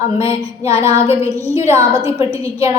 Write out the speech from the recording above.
അമ്മേ, ഞാനാകെ വലിയൊരു ആപത്തിൽപ്പെട്ടിരിക്കുകയാണ്.